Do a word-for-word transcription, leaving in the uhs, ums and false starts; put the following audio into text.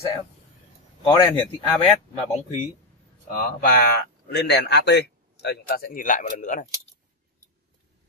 Sẽ có đèn hiển thị a bê ét và bóng khí. Đó, và lên đèn a tê. Đây, chúng ta sẽ nhìn lại một lần nữa này.